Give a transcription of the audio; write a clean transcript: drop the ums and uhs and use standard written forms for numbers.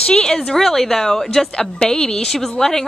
She is really, though, just a baby. She was letting